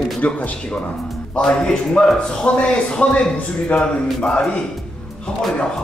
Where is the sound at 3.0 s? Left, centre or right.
Left.